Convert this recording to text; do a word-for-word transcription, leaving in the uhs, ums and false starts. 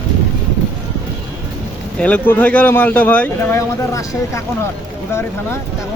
এলে কোথায় গেল মালটা ভাই? এটা ভাই আমাদের রাজশাহী কাকনহাট, গোদাগাড়ি থানা।